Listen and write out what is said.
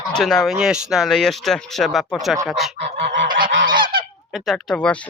Zaczynały nieść, no ale jeszcze trzeba poczekać. I tak to właśnie.